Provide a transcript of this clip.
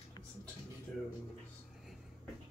Some tomatoes.